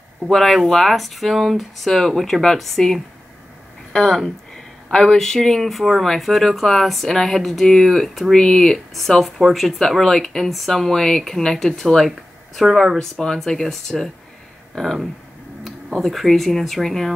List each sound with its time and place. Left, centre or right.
0.3 s speech: centre
8.4 s speech: centre
8.7 s speech: centre